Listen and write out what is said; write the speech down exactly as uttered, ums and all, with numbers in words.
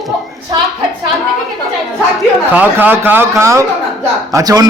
শাক শাক দেখে খেতে চাইছি। শাক দিও না। খাও খাও খাও খাও। আচ্ছা, অন্য।